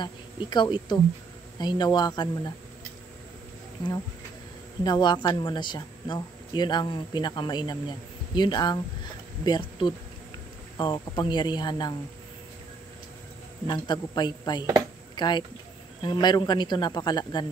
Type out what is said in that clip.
Ikaw ito na hinawakan mo na. No? Hinawakan mo na siya, no? Yun ang pinakamainam niya. Yun ang bertud o kapangyarihan ng tagupaypay. Kahit mayroon ka nito, napakaganda.